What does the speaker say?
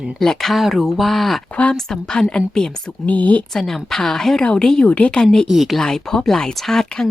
และข้ารู้ว่าความสัมพันธ์อันเปี่ยมสุขนี้จะนำพาให้เราได้อยู่ด้วยกันในอีกหลายภพหลายชาติข้าง